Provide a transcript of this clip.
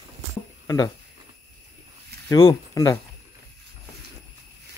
കണ്ടോ ശിവു, കണ്ടോ?